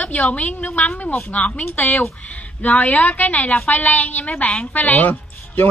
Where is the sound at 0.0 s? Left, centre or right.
Left.